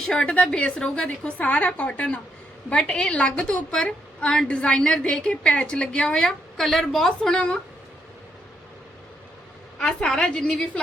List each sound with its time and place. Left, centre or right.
0.0 s a woman's voice: centre
9.7 s a woman's voice: centre